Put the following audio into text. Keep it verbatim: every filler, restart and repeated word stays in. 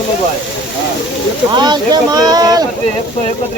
માલ છે માલ. એકસો એકત્રીસ.